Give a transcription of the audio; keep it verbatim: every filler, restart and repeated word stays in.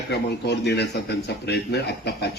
क्रमांकावर नेण्याचा त्यांचा प्रयत्न आहे. आता पाच.